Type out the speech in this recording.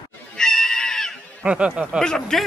Bitch, I'm gay.